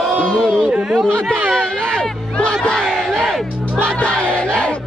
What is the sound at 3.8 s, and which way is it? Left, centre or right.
Music, left.